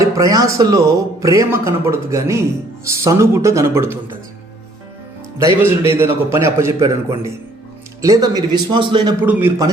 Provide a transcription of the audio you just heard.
ప్రయాసలో ప్రేమ కనబడదు, కానీ సనుగుట కనబడుతుంటుంది. దైవజనుడు ఏదైనా ఒక పని అప్పచెప్పాడు అనుకోండి, లేదా మీరు విశ్వాసులైనప్పుడు మీరు పని